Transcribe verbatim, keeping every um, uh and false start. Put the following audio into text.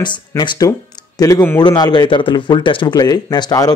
Next Telugu మూడు నాలుగు ఐదు తరగతులు ఫుల్ టెక్స్ట్ బుక్లు అయ్యాయి. నెక్స్ట్ ఆరో.